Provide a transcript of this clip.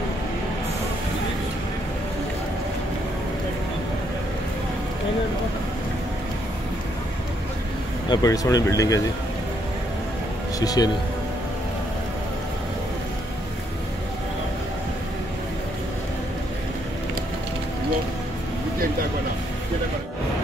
اے بڑی سوہنی بلڈنگ ہے جی، شیشے نی۔